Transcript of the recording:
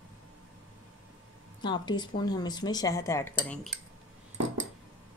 Half tea spoon हम इसमें शहद ऐड करेंगे।